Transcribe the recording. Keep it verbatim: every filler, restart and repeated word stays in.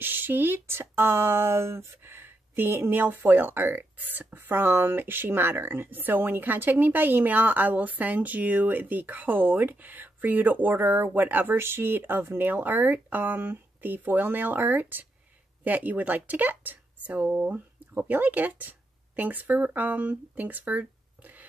Sheet of the nail foil arts from SheModern. So when you contact me by email, I will send you the code for you to order whatever sheet of nail art, um, the foil nail art that you would like to get. So hope you like it. Thanks for, um, thanks for